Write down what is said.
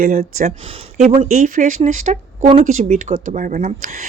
হচ্ছে এবং এই ফ্রেশনেসটা কোনো কিছু বিট করতে পারবে না।